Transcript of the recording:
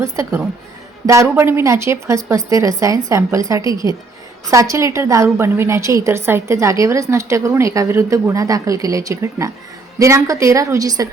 उद्ध्वस्त करून दारू बनविण्याचे फसफसते रसायन सॅम्पलसाठी घेत 700 लिटर दारू बनविण्याचे इतर साहित्य जागेवरच नष्ट करून एकाविरुद्ध गुन्हा दाखल केल्याची घटना दिनांक 13 रोजी सकाळी.